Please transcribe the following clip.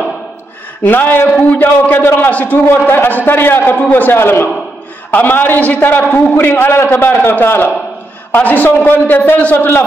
Niŋ a ye kuu jawoo ke doroŋ, a si tuuboo, a si tariyaa ka tuuboo seyi Ala ma. A maarii si tara tuukuriŋ Ala la tabaraka wa taala. A si soŋ ko n te feŋ soto la